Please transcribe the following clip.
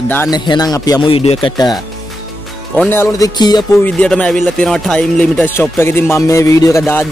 දාන්න. එහෙනම් අපි යමු වීඩියෝ එකට. ඔන්න යාළුවනේ ඉතින් කියපු විදියටම ඇවිල්ලා තියෙනවා time limited shop එක. ඉතින් මම මේ වීඩියෝ එක දාද්දි.